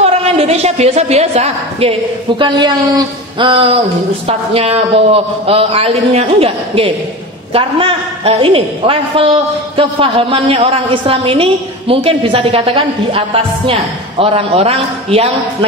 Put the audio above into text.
Orang Indonesia biasa-biasa, nggih, bukan yang ustadznya atau alimnya, enggak, nggih. Karena ini level kefahamannya orang Islam ini mungkin bisa dikatakan di atasnya orang-orang yang.